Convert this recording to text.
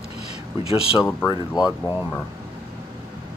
We just celebrated Lag BaOmer.